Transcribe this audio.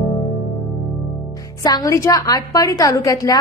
सांगलीच्या आटपाडी तालुक्यातल्या.